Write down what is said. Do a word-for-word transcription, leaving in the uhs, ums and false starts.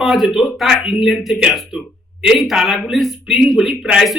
পাওয়া যেত তা ইংল্যান্ড থেকে আসতো। এই তালাগুলির স্প্রিংগুলি প্রায়শই।